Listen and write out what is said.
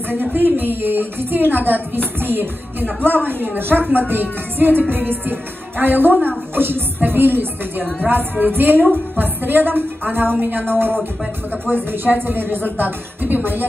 Занятыми, и детей надо отвезти и на плавание, и на шахматы, и к Свете привести. А Илона очень стабильный студент. Раз в неделю по средам она у меня на уроке, поэтому такой замечательный результат. Любимая, я